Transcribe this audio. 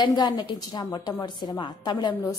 గా నటించిన మొట్టమొదటి సినిమా తమిళంలో.